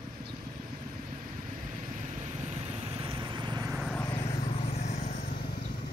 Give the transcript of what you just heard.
(no speech)